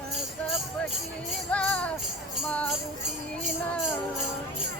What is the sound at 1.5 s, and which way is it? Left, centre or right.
Music, centre.